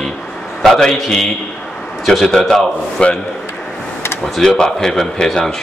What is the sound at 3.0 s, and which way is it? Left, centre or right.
Speech, centre.